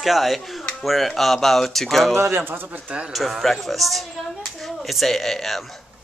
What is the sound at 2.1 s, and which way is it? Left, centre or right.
Speech, right.